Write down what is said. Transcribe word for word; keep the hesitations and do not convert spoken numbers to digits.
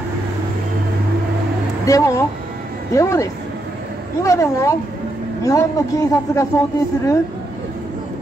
でも、でもです。今でも日本の警察が想定する。